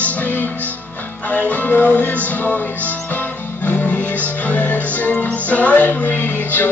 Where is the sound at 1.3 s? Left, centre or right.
Left.